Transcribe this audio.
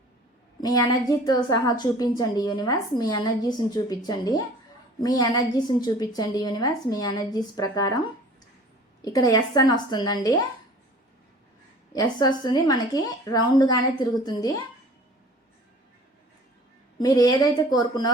మీ ఎనర్జీతో సహా చూపించండి యూనివర్స్. మీ ఎనర్జీస్ని చూపించండి. మీ ఎనర్జీస్ని చూపించండి యూనివర్స్. మీ ఎనర్జీస్ ప్రకారం ఇక్కడ ఎస్ అని వస్తుందండి. ఎస్ వస్తుంది మనకి, రౌండ్గానే తిరుగుతుంది. మీరు ఏదైతే కోరుకున్నారో.